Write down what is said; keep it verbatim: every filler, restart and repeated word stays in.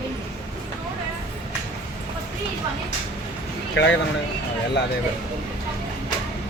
ಕೆಳಗಿದೆ ನೋಡಿ, ಎಲ್ಲ ಅದೇ ಇದೆ.